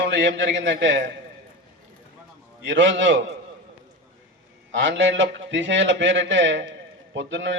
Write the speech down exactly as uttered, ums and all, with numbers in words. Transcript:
ఏం జరిగిందంటే, ఈరోజు ఆన్లైన్లో తీసేయాల పేరంటే పొద్దున్న.